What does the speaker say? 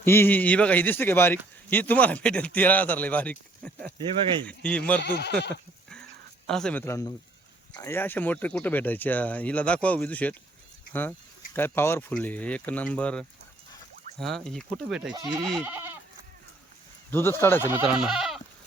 ही ही ही बघा, ही दिसते का बारीक? ही तुम्हाला भेटेल 13,000ला बारीक. हे बघा ही. ही मरतूक असं आहे मित्रांनो. या अशा मोटर कुठं भेटायच्या? हिला दाखवा विदू शेठ. हां, काय पॉवरफुल आहे, एक नंबर. हां, ही कुठं भेटायची? दूधच काढायचं मित्रांनो.